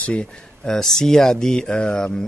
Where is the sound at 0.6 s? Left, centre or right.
Centre.